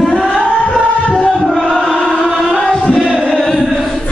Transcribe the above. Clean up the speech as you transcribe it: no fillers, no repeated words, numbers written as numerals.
Path of righteousness.